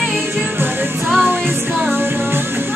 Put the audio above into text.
You, but it's always gonna.